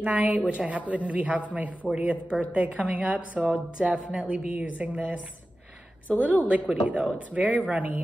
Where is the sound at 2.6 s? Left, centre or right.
Right.